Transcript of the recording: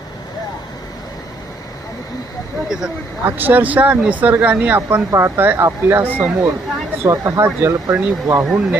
अक्षरशः निसर्गाने आपण पाहताय आपल्या समोर स्वतः जलपर्णी वाहून.